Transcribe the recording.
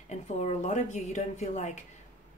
And for a lot of you, you don't feel like